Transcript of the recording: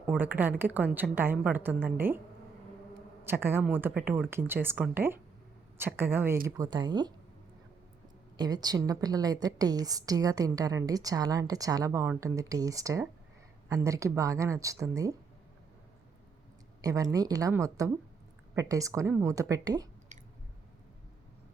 ఉడకడానికి కొంచెం టైం పడుతుందండి. చక్కగా మూత పెట్టి ఉడికించేసుకుంటే చక్కగా వేగిపోతాయి. ఇవి చిన్నపిల్లలైతే టేస్టీగా తింటారండి. చాలా అంటే చాలా బాగుంటుంది టేస్ట్, అందరికీ బాగా నచ్చుతుంది. ఇవన్నీ ఇలా మొత్తం పెట్టేసుకొని మూత పెట్టి.